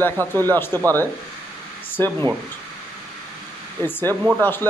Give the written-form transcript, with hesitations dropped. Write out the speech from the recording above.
লেখা চলে আসতে পারে সেভ মোড। এই সেভ মোড আসলে।